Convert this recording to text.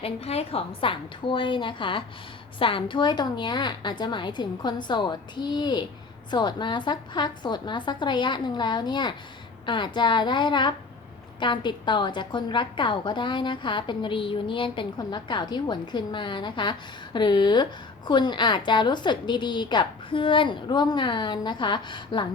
เป็นไพ่ของสามถ้วยนะคะสามถ้วยตรงนี้อาจจะหมายถึงคนโสดที่โสดมาสักพักโสดมาสักระยะหนึ่งแล้วเนี่ย อาจจะได้รับ การติดต่อจากคนรักเก่าก็ได้นะคะ เป็น reunion เป็นคนรักเก่าที่หวนคืนมานะคะ หรือคุณอาจจะรู้สึกดีๆ กับเพื่อนร่วมงานนะคะ หลัง